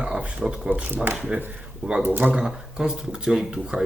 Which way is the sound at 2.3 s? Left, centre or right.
Centre.